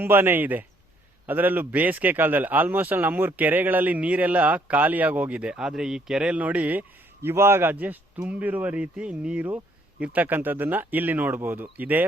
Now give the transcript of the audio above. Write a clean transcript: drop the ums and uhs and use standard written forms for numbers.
ತುಂಬಾನೇ ಇದೆ. ಅದರಲ್ಲೂ ಬೇಸಿಗೆ ಕಾಲದಲ್ಲಿ ಆಲ್ಮೋಸ್ಟ್ ಅಲ್ಲಿ ನಮ್ಮೂರ್ ಕೆರೆಗಳಲ್ಲಿ ನೀರೆಲ್ಲ ಖಾಲಿಯಾಗಿ ಹೋಗಿದೆ. ಆದರೆ ಈ ಕೆರೆಯಲ್ಲಿ ನೋಡಿ, ಇವಾಗ ಜಸ್ಟ್ ತುಂಬಿರುವ ರೀತಿ ನೀರು ಇರ್ತಕ್ಕಂಥದ್ದನ್ನ ಇಲ್ಲಿ ನೋಡ್ಬೋದು. ಇದೇ.